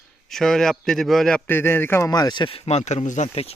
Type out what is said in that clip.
Şöyle yap dedi, böyle yap dedi, denedik ama maalesef mantarımızdan pek.